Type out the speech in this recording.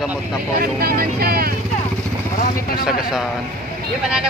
Gamot na po yung nasagasaan.